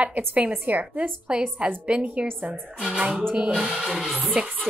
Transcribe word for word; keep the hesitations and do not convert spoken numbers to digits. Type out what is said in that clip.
It's famous here. This place has been here since nineteen sixty.